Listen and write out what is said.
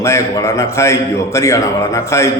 માયકવાળાના ખાઈ ગયો, કરિયાણાવાળાના ખાઈ.